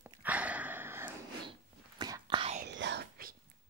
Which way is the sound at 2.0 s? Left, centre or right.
Centre.